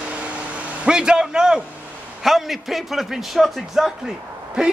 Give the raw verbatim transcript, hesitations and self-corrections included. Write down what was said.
We don't know how many people have been shot exactly.